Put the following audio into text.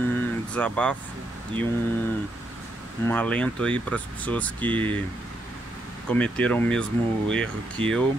Um desabafo e um alento aí para as pessoas que cometeram o mesmo erro que eu.